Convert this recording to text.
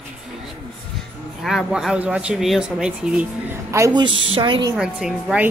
I was watching videos on my TV. I was shiny hunting right.